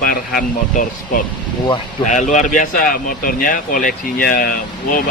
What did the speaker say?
Farhan Motorsport. Waduh. Nah, luar biasa motornya, koleksinya. Wow.